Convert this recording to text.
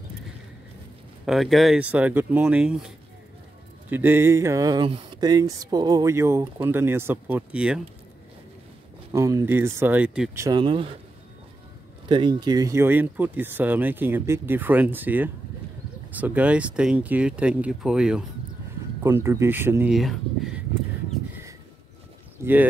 Guys, good morning. Today, thanks for your continuous support here on this YouTube channel. Thank you. Your input is making a big difference here. So guys, thank you, thank you for your contribution here. Yeah.